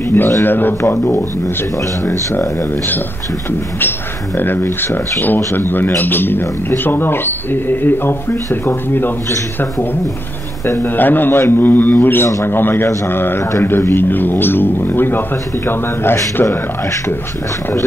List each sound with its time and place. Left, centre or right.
0.4 s speech: left
4.4 s speech: left
10.6 s a man's voice: left
11.0 s speech: left